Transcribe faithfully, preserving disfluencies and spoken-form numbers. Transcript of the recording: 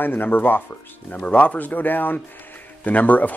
The number of offers. The number of offers go down, the number of